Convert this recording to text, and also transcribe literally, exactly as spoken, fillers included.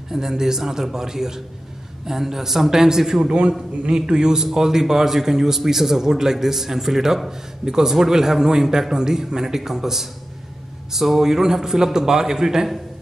And then there's another bar here. And uh, sometimes if you don't need to use all the bars, you can use pieces of wood like this and fill it up, because wood will have no impact on the magnetic compass. So you don't have to fill up the bar every time.